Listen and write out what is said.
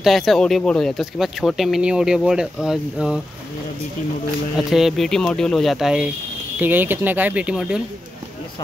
तो ऐसा audio board हो जाता है। उसके बाद छोटे mini audio board, BT module है। अच्छा, ये बीटी मॉड्यूल हो जाता है, ठीक है। ये कितने का है बीटी मॉड्यूल?